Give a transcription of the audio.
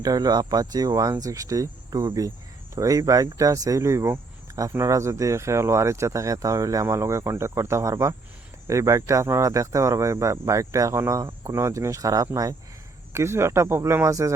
এটা হলো Apache 160 2B। তো এই বাইকটা সেল হইব। আপনারা যদি লওয়ার ইচ্ছা থাকে, তাহলে আমার লগে কন্ট্যাক্ট করতে পারবা। এই বাইকটা আপনারা দেখতে পারবা, এই বাইকটা এখনো কোনো জিনিস খারাপ নাই, কিছু একটা প্রবলেম আছে।